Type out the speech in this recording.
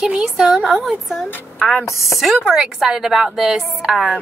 Give me some, I want some. I'm super excited about this.